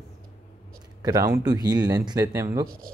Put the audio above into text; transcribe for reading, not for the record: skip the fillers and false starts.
Crown to heal length लेते हैं हम लोग।